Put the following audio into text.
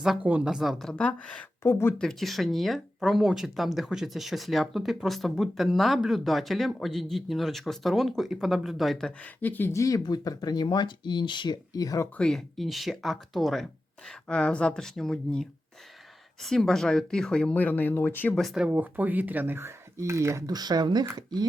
Закон на завтра. Да? Побудьте в тишині, промовчіть там, де хочеться щось ляпнути, просто будьте наблюдателем, одійдіть немножечко в сторонку і понаблюдайте, які дії будуть предпринимати інші игроки, інші актори в завтрашньому дні. Всім бажаю тихої, мирної ночі, без тривог повітряних і душевних. І